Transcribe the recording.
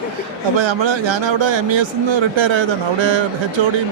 അപ്പോൾ ഞാനവിടെ MES നിന്ന് റിട്ടയർ ആയതാണ്. അവിടെ HOD.